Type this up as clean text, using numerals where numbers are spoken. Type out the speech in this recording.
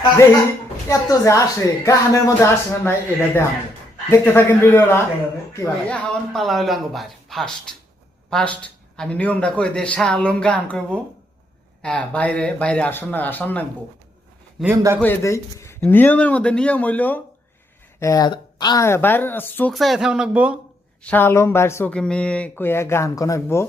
দেখি এত যে আসে গানের মধ্যে আসে না নাই, এটা দেখ দেখতে থাকেন ভিডিওটা। কি ভাই এখন পালা হইলো আঙ্গো বাইর ফার্স্ট ফার্স্ট আমি নিয়মটা কই দে, শাহ আলম গান করবো। হ্যাঁ, বাইরে বাইরে আসন না আসান নাকবো। নিয়মটা কই দেই, নিয়মের মধ্যে নিয়ম হইলো বাইরের চোখ চাই থাকা নাকবো, শাহ আলম বাইরের চোখে মেয়ে কইয়া গান কনাকবো।